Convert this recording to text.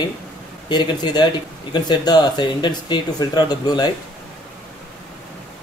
Here you can see that you can set the intensity to filter out the blue light.